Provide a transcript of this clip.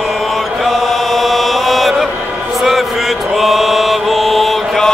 Cannes, ce fut toi mon.